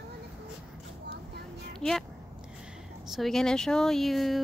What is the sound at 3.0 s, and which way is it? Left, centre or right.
Speech, centre.